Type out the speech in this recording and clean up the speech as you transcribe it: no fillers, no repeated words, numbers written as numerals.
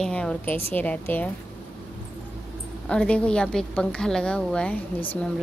हैं और कैसे रहते हैं। और देखो यहाँ पे एक पंखा लगा हुआ है जिसमें हम।